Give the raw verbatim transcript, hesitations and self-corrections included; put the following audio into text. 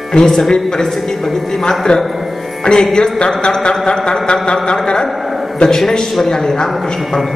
आणि ही सगळी परिस्थिती बघितली मात्र, आणि एक दिवस तड तड तड तड तड तड तड तड करत दक्षिणेश्वरी आले रामकृष्ण परमहंस.